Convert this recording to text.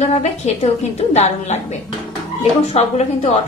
হবে, খেতেও কিন্তু দারুণ লাগবে। দেখুন সবগুলো কিন্তু।